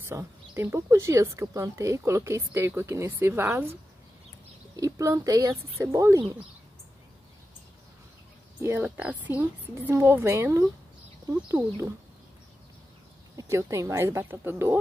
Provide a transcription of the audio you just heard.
Só. Tem poucos dias que eu plantei, coloquei esterco aqui nesse vaso e plantei essa cebolinha. E ela tá assim, se desenvolvendo com tudo. Aqui eu tenho mais batata doce.